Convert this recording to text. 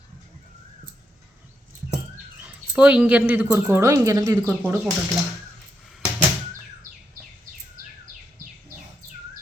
இப்போது இங்கேருந்து இதுக்கு ஒரு கோடும், இங்கேருந்து இதுக்கு ஒரு கோடு போட்டுக்கலாம்.